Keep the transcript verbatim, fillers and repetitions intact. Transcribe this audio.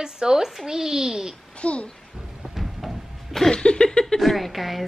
So sweet. All right, guys.